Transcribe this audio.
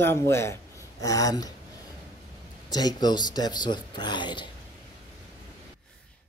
Somewhere and take those steps with pride.